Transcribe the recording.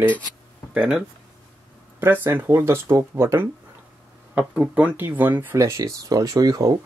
Panel. Press and hold the stop button up to 21 flashes. So I'll show you how.